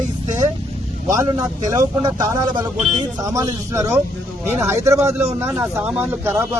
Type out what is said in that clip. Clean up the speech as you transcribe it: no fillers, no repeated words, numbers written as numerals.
ఇస్తే వాళ్ళు నాకు తెలియకుండా తాళాలు బలగొట్టి సామాన్లు ఇస్తున్నారు. నేను హైదరాబాద్ లో ఉన్నా, నా సామాన్లు ఖరాబ్.